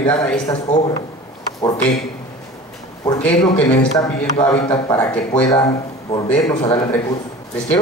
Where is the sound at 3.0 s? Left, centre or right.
Centre.